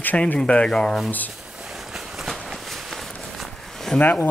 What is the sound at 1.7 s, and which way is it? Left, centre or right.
Walk, centre.